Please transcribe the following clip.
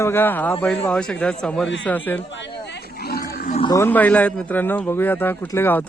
बघा, हा बैल पाहू शकता, समोर दिसत असेल. दोन बैल आहेत मित्रांनो. बघूया आता कुठल्या गावात.